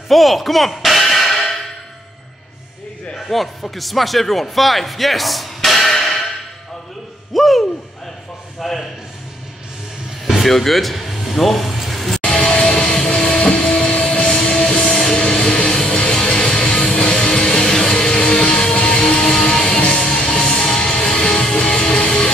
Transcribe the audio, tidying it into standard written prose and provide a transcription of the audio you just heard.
4, come on. Easy. 1, fucking smash everyone. 5, yes. Woo! I am fucking tired. Feel good? No.